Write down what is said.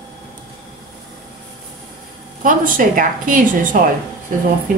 Quando chegar aqui, gente, olha, vocês vão